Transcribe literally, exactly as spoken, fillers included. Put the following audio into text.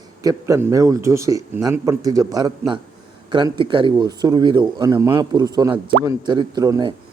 Captain Mehul Joshi નાનપણથી જ ભારતના ક્રાંતિકારીઓ, શૂરવીરો અને મહાપુરુષોના જીવન ચરિત્રોને.